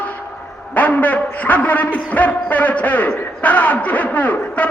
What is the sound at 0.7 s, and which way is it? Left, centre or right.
A man's voice, left.